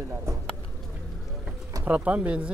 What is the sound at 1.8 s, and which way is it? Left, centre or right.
Speech, centre.